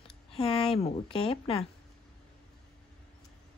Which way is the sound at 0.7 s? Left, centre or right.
Left.